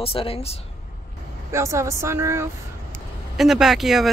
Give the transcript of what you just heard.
Settings. We also have a sunroof. In the back you have a